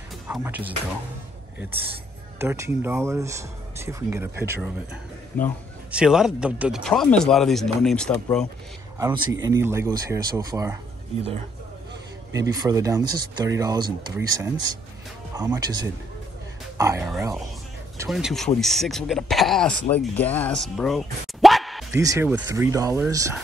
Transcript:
How much is it though? It's $13. Let's see if we can get a picture of it. No. See, a lot of the problem is a lot of these no-name stuff, bro. I don't see any Legos here so far either. Maybe further down. This is $30.03. How much is it IRL? $22.46. We're gonna pass like gas, bro. What? These here were $3.